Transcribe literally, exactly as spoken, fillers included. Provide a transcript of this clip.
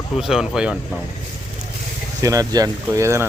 Two seven five అంటున్నాము. Synergy అనుకో ఏదైనా.